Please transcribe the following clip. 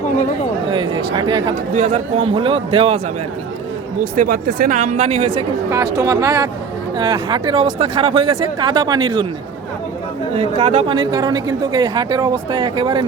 এই যে 60-এ 1 হাজার 2 হাজার কম হলেও দেওয়া যাবে আর কি। বুঝতে পারতেছেন, আমদানি হয়েছে কিন্তু কাস্টমার নাই। আর হাটের অবস্থা খারাপ হয়ে গেছে কাদা পানির জন্য। কাদা পানির কারণে কিন্তু এই হাটের অবস্থা একেবারে।